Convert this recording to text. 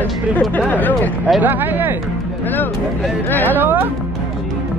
Hello. Hello.